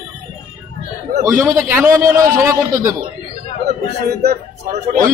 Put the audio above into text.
ওই জমিতে কেন আমি ওনাদের সভা করতে দেবো? ওই